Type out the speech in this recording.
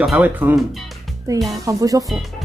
脚还会疼。对呀，很不舒服。